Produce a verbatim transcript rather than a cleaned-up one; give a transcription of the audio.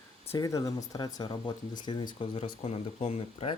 Це відео демонстрація роботи дослідницького зразку на дипломний проект.